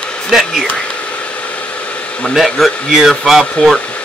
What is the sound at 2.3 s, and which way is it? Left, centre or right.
Speech, centre.